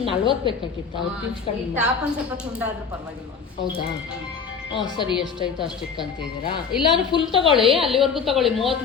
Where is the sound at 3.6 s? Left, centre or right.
Left.